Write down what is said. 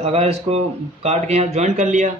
अगर इसको काट के यहाँ ज्वाइंट कर लिया।